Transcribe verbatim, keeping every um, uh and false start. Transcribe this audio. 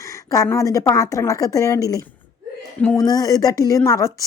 കാരണം അതിന്റെ പാത്രങ്ങളൊക്കെ തന്നെ കണ്ടില്ലേ, മൂന്ന് തട്ടിൽ നിറച്ച്.